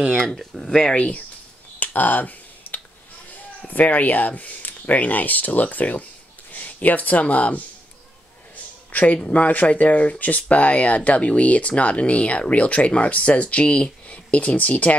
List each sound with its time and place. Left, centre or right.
0.4 s speech: centre
0.9 s speech: left
1.8 s finger snapping: left
3.6 s speech: left
8.9 s speech: left